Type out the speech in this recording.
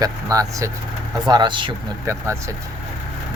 15. А зараз щупнуть 15.